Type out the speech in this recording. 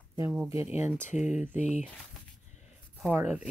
Then we'll get into the part of